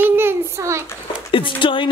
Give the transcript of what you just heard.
Dinosaur. It's